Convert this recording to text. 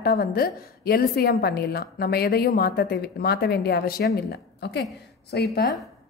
வந்து எல்சிஎம் பண்ணிடலாம். நம்ம எதையும் மாற்ற வேண்டிய அவசியம் இல்லை. ஓகே, ஸோ இப்போ